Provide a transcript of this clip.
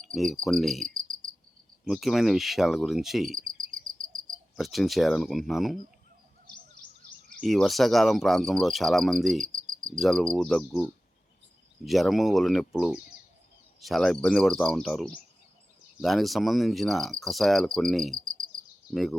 మీకు కొన్ని ముఖ్యమైన విషయాల గురించి పరిచయం చేయాలనుకుంటున్నాను. ఈ వర్షాకాలం ప్రాంతంలో చాలామంది జలుబు, దగ్గు, జ్వరము, ఒళ్ళు నొప్పులు చాలా ఇబ్బంది పడుతూ ఉంటారు. దానికి సంబంధించిన కషాయాలు కొన్ని మీకు.